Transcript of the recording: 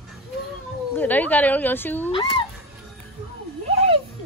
Look, they got it on your shoes. Yes.